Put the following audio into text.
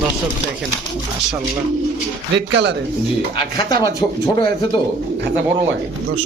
দর্শক দেখেন মাশাআল্লাহ, রেড কালারের। জি, আর খাঁচা বা ছোট আছে তো, খাঁচা বড় লাগে।